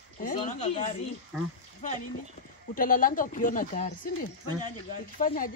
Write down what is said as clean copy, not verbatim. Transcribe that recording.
Unaonanga gari. Fanya nini? Utalalanga ukiona gari, si ndio? Fanya aje gari? Ukifanya aje?